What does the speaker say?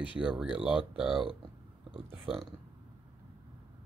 You ever get locked out of the phone.